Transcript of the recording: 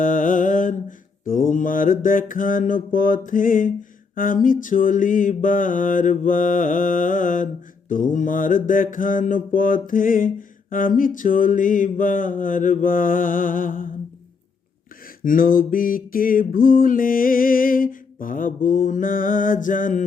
তোমার দেখানো পথে আমি চলি বারবার, তোমার দেখানো পথে আমি চলি বারবার। নবীকে ভুলে পাবো না।